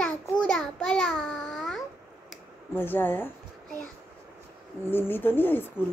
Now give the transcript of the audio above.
कूड़ा पला। मजा आया? आया। निन्नी तो नहीं आई स्कूल?